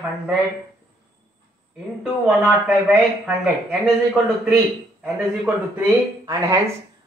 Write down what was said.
100 into 105 by 100. N is equal to 3, n is equal to 3, and hence